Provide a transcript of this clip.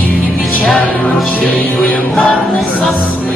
И печаль ручей янтарной сосны.